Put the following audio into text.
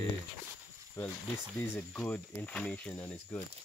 Well, this is a good information and it's good.